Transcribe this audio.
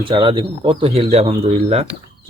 চারা দেখুন কত হেলদি আলহামদুলিল্লাহ।